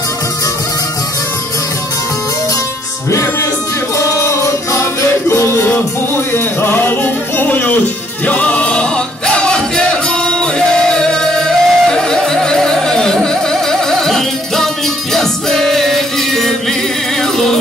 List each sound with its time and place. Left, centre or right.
4.0 s music: left; by 16.5 s centre